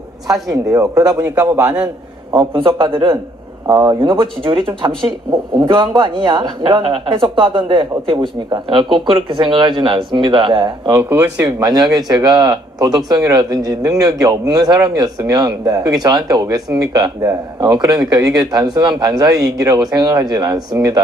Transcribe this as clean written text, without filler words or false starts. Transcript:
사실인데요. 그러다 보니까 뭐 많은 분석가들은 윤 후보 지지율이 좀 잠시 뭐 옮겨간 거 아니냐 이런 해석도 하던데 어떻게 보십니까? 꼭 그렇게 생각하지는 않습니다. 네. 그것이 만약에 제가 도덕성이라든지 능력이 없는 사람이었으면 네. 그게 저한테 오겠습니까? 네. 그러니까 이게 단순한 반사이익이라고 생각하지는 않습니다.